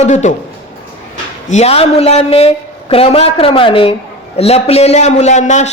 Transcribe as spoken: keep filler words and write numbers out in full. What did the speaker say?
शोधतो. या मुलाने क्रमाक्रमाने लपलेल्या मुलांना.